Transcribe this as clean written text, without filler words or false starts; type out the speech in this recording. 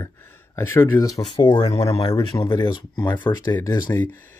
I showed you this before in one of my original videos, my first day at Disney.